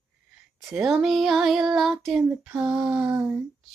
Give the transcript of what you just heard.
Tell me, are you locked in the punch?